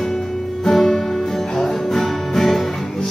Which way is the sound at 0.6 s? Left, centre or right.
Centre.